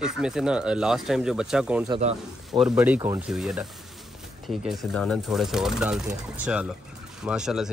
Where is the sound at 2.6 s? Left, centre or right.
Centre.